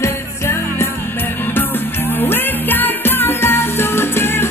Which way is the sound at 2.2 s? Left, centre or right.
Left.